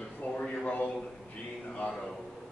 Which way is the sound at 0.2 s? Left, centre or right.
Left.